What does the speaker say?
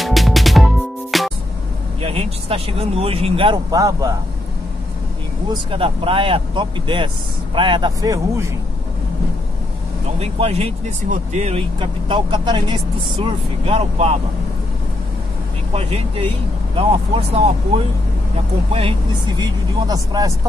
E a gente está chegando hoje em Garopaba, em busca da praia Top 10, Praia da Ferrugem. Então vem com a gente nesse roteiro aí, capital catarinense do surf, Garopaba. Vem com a gente aí, dá uma força, dá um apoio e acompanha a gente nesse vídeo de uma das praias top.